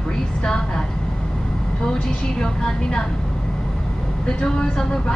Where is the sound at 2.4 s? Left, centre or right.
Centre.